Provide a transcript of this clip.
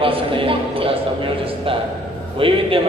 ಉಪಾಸನೆಯನ್ನು ಕೂಡ ಸಂಯೋಜಿಸ್ತಾ ವೈವಿಧ್ಯ.